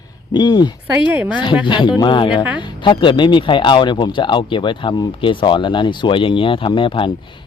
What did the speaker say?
นี่ ไซส์ใหญ่มากนะคะ ไซส์ใหญ่ ต้น มาก นี้นะคะ ถ้าเกิดไม่มีใครเอาเนี่ยผมจะเอาเก็บไว้ทำเกสรแล้วนะนี่สวยอย่างเงี้ยทำแม่พันธุ์